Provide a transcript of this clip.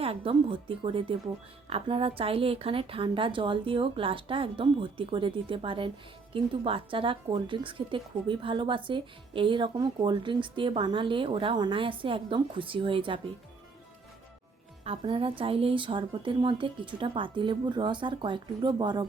একদম ভর্তি করে দেব। আপনারা চাইলে এখানে ঠান্ডা জল দিয়েও গ্লাসটা একদম ভর্তি করে দিতে পারেন, কিন্তু বাচ্চারা কোল্ড ড্রিঙ্কস খেতে খুবই ভালোবাসে। এই রকম কোল্ড ড্রিঙ্কস দিয়ে বানালে ওরা অনায়াসে একদম খুশি হয়ে যাবে। আপনারা চাইলে এই শরবতের মধ্যে কিছুটা পাতিলেবুর রস আর কয়েক টুকরো বরফ।